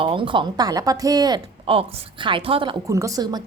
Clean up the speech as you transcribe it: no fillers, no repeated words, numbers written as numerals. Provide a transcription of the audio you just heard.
ของแต่ละประเทศออกขายทอดตลาดคุณก็ซื้อมา